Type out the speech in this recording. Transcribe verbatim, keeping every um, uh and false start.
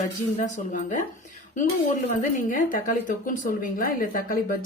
பஜ்ஜின்னு தான் சொல்லுவாங்க. உங்க ஊர்ல வந்து நீங்க தக்காளி தொக்குன்னு சொல்லுவீங்களா, இல்ல தக்காளி பஜ்ஜி?